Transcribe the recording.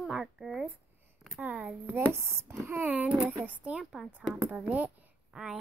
Markers, this pen with a stamp on top of it. I